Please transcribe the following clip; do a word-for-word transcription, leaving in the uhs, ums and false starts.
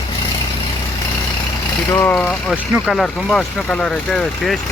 ಇದು ಅಶ್ನು ಕಲರ್, ತುಂಬ ಅಶ್ನು ಕಲರ್ ಐತೆ. ಟೇಸ್ಟ್.